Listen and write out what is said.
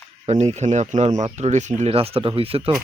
কারণ এইখানে আপনার মাত্র রিসেন্টলি রাস্তাটা হয়েছে তো।